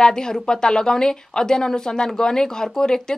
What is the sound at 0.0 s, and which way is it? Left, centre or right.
Speech, left.